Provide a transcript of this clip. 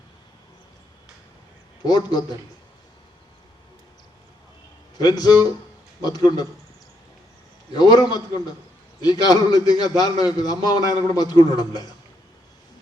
పోటుకొద్దండి. Friends మత్తుకుండరు, ఎవరు మత్తుకుండరు. ఈ కాలంలో అయితే ఇంకా దారుణం అయిపోయింది. అమ్మ నాయన కూడా మత్తుకుండడం లేదు.